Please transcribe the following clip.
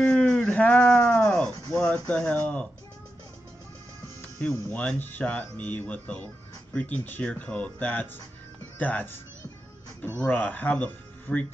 Dude, how? What the hell? He one-shot me with a freaking Sheer Cold. That's, bruh, how the freak